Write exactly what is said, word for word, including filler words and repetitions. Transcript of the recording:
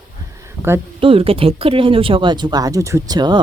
그러니까 또 이렇게 데크를 해 놓으셔가지고 아주 좋죠.